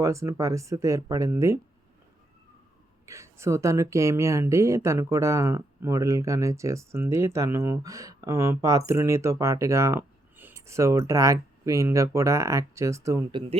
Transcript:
పరిస్థితి ఏర్పడింది. సో, తను కేమియా అండి. తను కూడా మోడల్గానే చేస్తుంది. తను పాత్రునితో పాటుగా సో, డ్రాగ్ క్వీన్గా కూడా యాక్ట్ చేస్తూ ఉంటుంది.